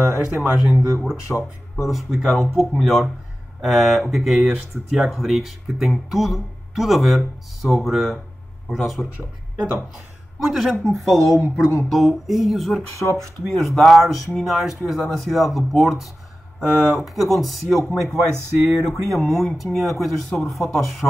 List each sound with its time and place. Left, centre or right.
0.0 s speech: centre
9.1 s speech: right
10.4 s speech: centre
16.5 s speech: centre
18.3 s speech: right
19.1 s speech: centre